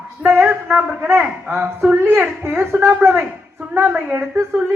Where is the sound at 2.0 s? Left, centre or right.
Right.